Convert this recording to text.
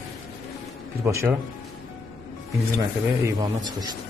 Birbaşa birinci mərtəbəyə eyvanına çıxışdır.